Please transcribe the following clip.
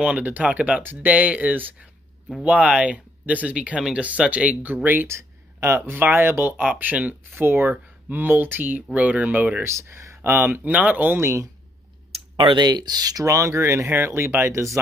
Wanted to talk about today is why this is becoming just such a great viable option for multirotor motors. Not only are they stronger inherently by design,